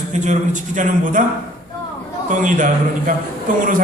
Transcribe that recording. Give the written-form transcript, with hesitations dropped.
그죠? 여러분 지키지 않으면 뭐다? 똥이다. 그러니까 똥으로.